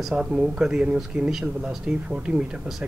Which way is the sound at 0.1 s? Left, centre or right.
Centre.